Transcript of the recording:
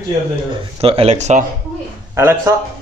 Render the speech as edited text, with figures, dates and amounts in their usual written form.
तो Alexa, Alexa.